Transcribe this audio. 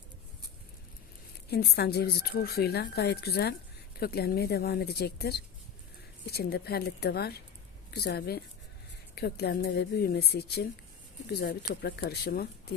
Hindistan cevizi torfuyla gayet güzel köklenmeye devam edecektir. İçinde perlit de var. Güzel bir köklenme ve büyümesi için güzel bir toprak karışımı.